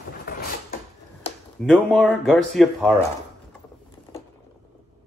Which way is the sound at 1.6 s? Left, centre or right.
Centre.